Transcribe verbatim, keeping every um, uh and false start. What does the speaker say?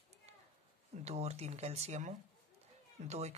दो और तीन का L C M दो एक।